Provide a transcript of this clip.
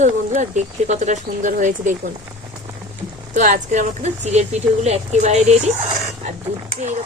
বন্ধুরা, দেখতে কতটা সুন্দর হয়েছে দেখুন। তো আজকে আমার কিন্তু চিড়ের পিঠেগুলো একেবারে রেডি। আর দুধ।